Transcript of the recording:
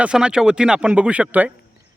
प्रशासनाच्या वतीनं आपण बघू शकतोय.